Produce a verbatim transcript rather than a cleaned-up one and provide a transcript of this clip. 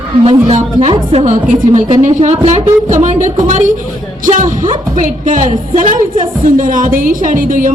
महिला फ्लॅगसह Kesrimal कन्याशाळा platoon commander कुमारी चाहत पेटकर. सलामीचा सुंदर आदेश आणि दुय्यम.